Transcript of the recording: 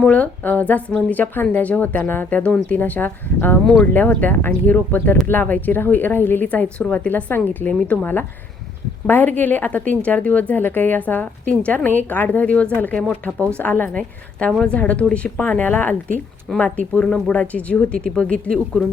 मुळं जास्वंदीच्या फांद्या ज्या होत्या ना त्या 2-3 अशा मोडल्या होत्या आणि ही रोपं तर लावायची राहिलेलीच आहेत, सुरुवातीला सांगितले मी तुम्हाला. बाहेर गेले आता 3-4 दिवस झालं काही असा 3-4 नाही एक 8-10 दिवस झालं काही मोठा पाऊस आला नाही, त्यामुळे झाडं थोडीशी पाण्याला आलती. माती पूर्ण बुडाची जी होती ती बघितली उकरून.